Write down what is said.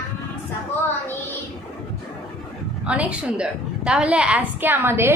অনেক সুন্দর। তাহলে আজকে আমাদের